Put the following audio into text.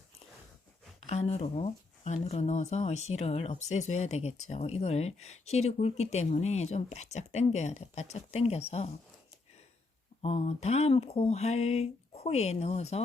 안으로 넣어서 실을 없애줘야 되겠죠. 이걸 실이 굵기 때문에 좀 바짝 당겨야 돼. 바짝 당겨서 다음 코 할 코에 넣어서.